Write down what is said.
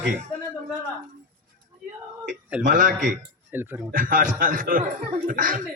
మలాకి. మలాకి.